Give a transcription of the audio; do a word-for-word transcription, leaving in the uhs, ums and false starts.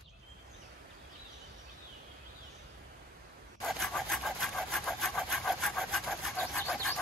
(no speech)